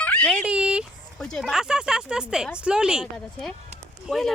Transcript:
Ready? আস্তে আস্তে আস্তে আস্তে, স্লোলি। আছে।